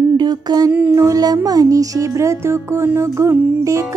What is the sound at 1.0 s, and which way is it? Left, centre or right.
Music, right.